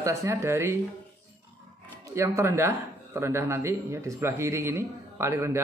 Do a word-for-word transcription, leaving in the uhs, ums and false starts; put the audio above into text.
Batasnya dari yang terendah, terendah nanti ya di sebelah kiri ini paling rendah.